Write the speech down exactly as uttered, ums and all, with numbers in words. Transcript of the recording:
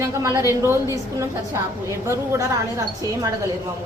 ఇంకా మళ్ళీ రెండు రోజులు తీసుకున్నాం సార్ షాపు. ఎవ్వరు కూడా రాలేరు, వచ్చి ఏం అడగలేరు మమ్మల్ని.